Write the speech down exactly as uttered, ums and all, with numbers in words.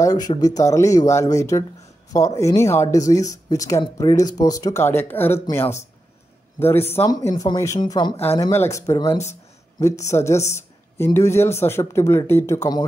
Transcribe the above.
Should be thoroughly evaluated for any heart disease which can predispose to cardiac arrhythmias. There is some information from animal experiments which suggests individual susceptibility to commercial.